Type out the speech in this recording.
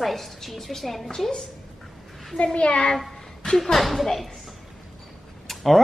Sliced cheese for sandwiches. And then we have 2 cartons of eggs. All